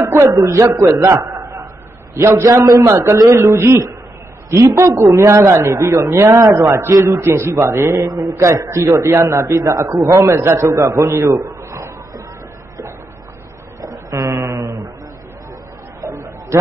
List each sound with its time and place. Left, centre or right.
0.0 s a man's voice: right
2.2 s a man's voice: right
6.9 s a man's voice: right
10.4 s a man's voice: right
13.7 s a sound: right
14.4 s mantra: right
16.0 s a sound: right